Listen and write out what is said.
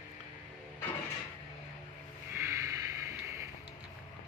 (no speech)